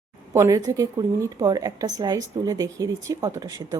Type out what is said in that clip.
15 থেকে 20 মিনিট পর একটা স্লাইস তুলে দেখিয়ে দিচ্ছি কতটা সেদ্ধ।